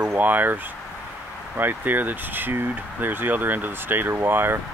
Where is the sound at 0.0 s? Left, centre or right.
Right.